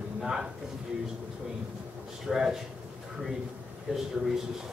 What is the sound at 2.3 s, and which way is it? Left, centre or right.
Speech, centre.